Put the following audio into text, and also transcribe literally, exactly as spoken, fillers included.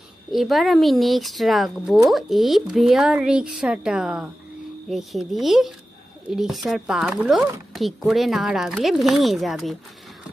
এবার আমি নেক্সট রাখবো এই বেয়ার রিক্সাটা। রেখে দিই, রিক্সার পাগুলো ঠিক করে না রাখলে ভেঙে যাবে।